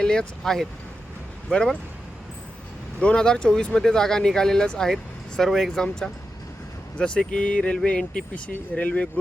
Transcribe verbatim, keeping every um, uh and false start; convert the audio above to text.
आहेत, बरोबर. दोन हजार चोवीसमध्ये जागा निघालेल्याच आहेत सर्व एक्झामच्या, जसे की railway N T P C, railway group.